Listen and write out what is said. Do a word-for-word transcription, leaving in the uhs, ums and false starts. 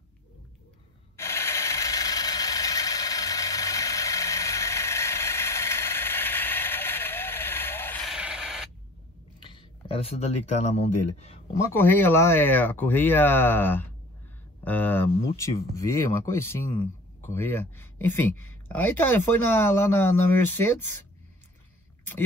Era essa dali que tá na mão dele. Uma correia lá, é a correia uh, Multi-V, uma coisa assim, correia, enfim. Aí tá, ele foi na, lá na, na Mercedes. E